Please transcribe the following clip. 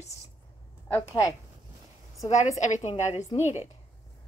Okay, so that is everything that is needed.